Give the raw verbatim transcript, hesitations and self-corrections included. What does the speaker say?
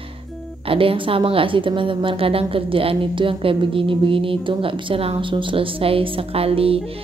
Ada yang sama nggak sih teman-teman? Kadang kerjaan itu yang kayak begini-begini itu nggak bisa langsung selesai sekali.